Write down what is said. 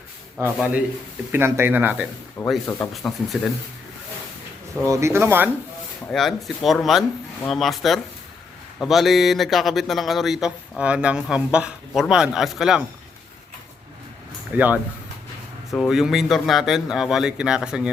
Bali, pinantay na natin. Okay, so tapos ng sinsilin. So dito naman, ayan, si Foreman, mga master. Bali, nagkakabit na ng ano rito, ng hamba. Foreman, ayos ka lang. Ayan. So yung main door natin, bali kinakasan niya.